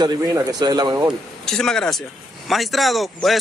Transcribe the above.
Divina, que esa es la mejor. Muchísimas gracias. Magistrado,